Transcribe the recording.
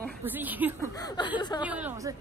不是 you， 什么是。